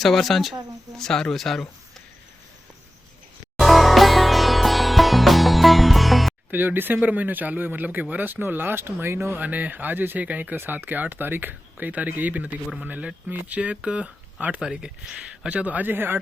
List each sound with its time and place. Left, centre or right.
0.0 s speech: centre
3.6 s music: centre
6.5 s speech: right
9.4 s speech: right
13.6 s speech: centre
14.6 s speech: centre; by 16.1 s right